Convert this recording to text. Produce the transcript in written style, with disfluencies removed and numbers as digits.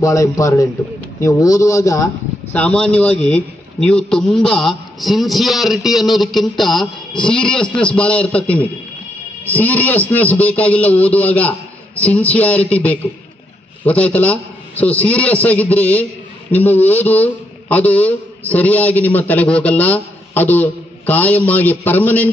ಬಹಳ ಇಂಪಾರ್ಟೆಂಟು. ನೀವು ಓದುವಾಗ ಸಾಮಾನ್ಯವಾಗಿ ನೀವು ತುಂಬ ಸಿನ್ಸಿಯಾರಿಟಿ ಅನ್ನೋದಕ್ಕಿಂತ ಸೀರಿಯಸ್ನೆಸ್ ಭಾಳ ಇರ್ತದೆ ನಿಮಗೆ. ಸೀರಿಯಸ್ನೆಸ್ ಬೇಕಾಗಿಲ್ಲ ಓದುವಾಗ, ಸಿನ್ಸಿಯಾರಿಟಿ ಬೇಕು, ಗೊತ್ತಾಯ್ತಲ್ಲ? ಸೊ ಸೀರಿಯಸ್ ಆಗಿದ್ರೆ ನಿಮ್ಮ ಓದು ಅದು ಸರಿಯಾಗಿ ನಿಮ್ಮ ತಲೆಗೆ ಹೋಗಲ್ಲ, ಅದು ಕಾಯಮಾಗಿ ಪರ್ಮನೆಂಟ್.